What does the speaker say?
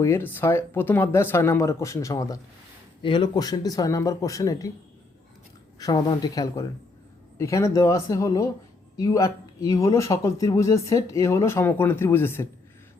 বইয়ের প্রথম অধ্যায় 6 নম্বরের কোশ্চেন সমাধান। এই হলো কোশ্চেনটি, 6 নম্বর কোশ্চেন। এটি সমাধানটি খেয়াল করেন। এখানে দেওয়া আছে হলো ইউ হলো সকল ত্রিভুজের সেট, এ হলো সমকোণী ত্রিভুজের সেট।